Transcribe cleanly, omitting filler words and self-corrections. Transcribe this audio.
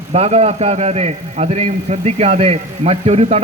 ഭാഗവാക്കാകാതെ, അതിനെയും ശ്രദ്ധിക്കാതെ മറ്റൊരു.